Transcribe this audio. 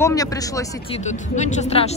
Мне пришлось идти тут. Ну ничего страшного.